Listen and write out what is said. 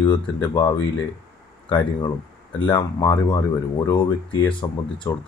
ജീവിതത്തിൻ്റെ ഭാവിയിലെ കാര്യങ്ങളും എല്ലാം മാറി മാറി വരും. ഓരോ വ്യക്തിയെ സംബന്ധിച്ചിടത്തോളം.